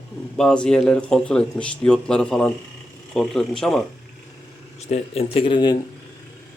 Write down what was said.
Bazı yerleri kontrol etmiş, diyotları falan kontrol etmiş ama işte entegrenin.